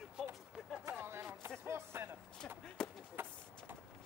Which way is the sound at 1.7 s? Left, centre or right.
Right.